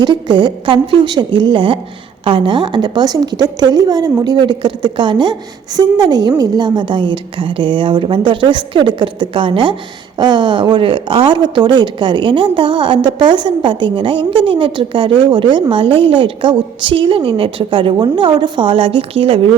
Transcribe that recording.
இருக்குது, கன்ஃபியூஷன் இல்லை. ஆனால் அந்த பர்சன் கிட்ட தெளிவான முடிவெடுக்கிறதுக்கான சிந்தனையும் இல்லாமல் தான் இருக்கார். அவர் வந்து ரிஸ்க் எடுக்கிறதுக்கான ஒரு ஆர்வத்தோடு இருக்கார். ஏன்னா அந்த பர்சன் பார்த்தீங்கன்னா எங்கே நின்றுட்டுருக்காரு? ஒரு மலையில் இருக்க உச்சியில் நின்றுட்டுருக்காரு. ஒன்று அவர் ஃபால் ஆகி கீழே.